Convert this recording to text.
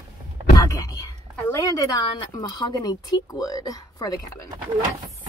Okay, I landed on mahogany teakwood for the cabin. Let's